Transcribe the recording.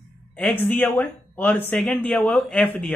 X दिया हुआ है और सेकंड दिया हुआ है एफ दिया।